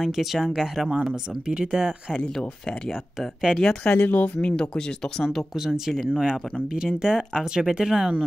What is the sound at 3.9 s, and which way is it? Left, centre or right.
Speech, left.